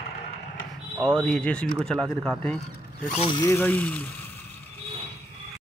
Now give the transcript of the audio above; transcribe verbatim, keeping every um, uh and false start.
और ये जे C B को चला के दिखाते हैं, देखो ये गई।